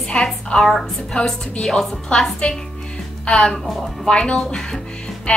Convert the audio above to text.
Hats are supposed to be also plastic or vinyl.